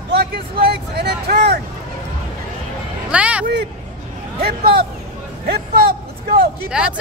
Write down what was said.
Block his legs and then turn. Left. Sweep. Hip up. Hip up. Let's go. Keep That's